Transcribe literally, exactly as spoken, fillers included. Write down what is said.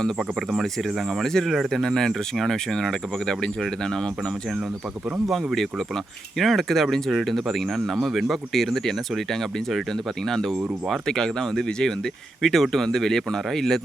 வந்து பார்க்க போகிறது மலை சீரியல் தாங்க. மலை சீரியல் அடுத்து என்னென்ன இன்ட்ரெஸ்டிங்கான விஷயம் வந்து நடக்க போகுது அப்படின்னு சொல்லிட்டு தான் நாம இப்போ நம்ம சேனலில் வந்து பார்க்க போகிறோம். வாங்க வீடியோக்குள்ள போகலாம். என்ன நடக்குது அப்படின்னு சொல்லிட்டு வந்து பார்த்தீங்கன்னா, நம்ம வெண்பா குட்டி இருந்துட்டு என்ன சொல்லிட்டாங்க அப்படின்னு சொல்லிட்டு வந்து பார்த்தீங்கன்னா, அந்த ஒரு வார்த்தைக்காக தான் வந்து விஜய் வந்து வீட்டை விட்டு வந்து வெளியே போனாரா இல்லை.